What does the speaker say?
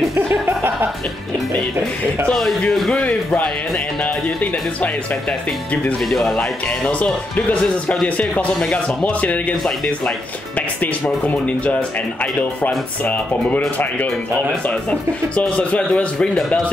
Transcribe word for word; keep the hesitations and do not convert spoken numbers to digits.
Indeed. So if you agree with Brian and uh, you think that this fight is fantastic, give this video a like, and also do consider subscribing to us here at Cosmo Megas for more shenanigans like this, like backstage Murakumo Ninjas and idol fronts uh, for Bermuda Triangle and all that sort of stuff. So subscribe to us, ring the bell so